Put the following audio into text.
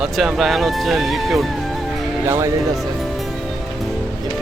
আচ্ছা, আমরা এখন হচ্ছে লিফটে উঠবো, জামাই যাইতেছে।